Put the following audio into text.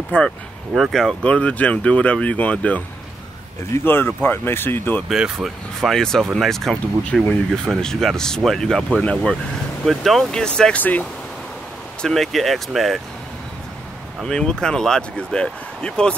Park, work out, go to the gym, do whatever you're going to do. If you go to the park, make sure you do it barefoot. Find yourself a nice, comfortable tree when you get finished. You got to sweat, you got to put in that work. But don't get sexy to make your ex mad. I mean, what kind of logic is that? You supposed